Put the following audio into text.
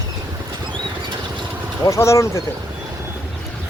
অসাধারণ খেতে।